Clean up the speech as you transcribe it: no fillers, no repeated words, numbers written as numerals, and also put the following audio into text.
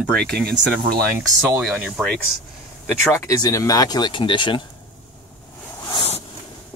Braking instead of relying solely on your brakes. The truck is in immaculate condition.